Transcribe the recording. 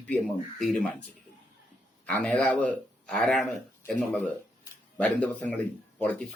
CPM തീരുമാനിച്ചിരിക്കുന്നു. ആ നേതാവ് ആരാണ് എന്നുള്ളത് വരും ദിവസങ്ങളിൽ പൊളിറ്റിക്സ്.